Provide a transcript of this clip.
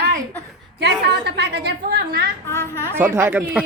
ยายซอจะไปกับยายเฟื่องนะ ซ้อนท้ายกันไป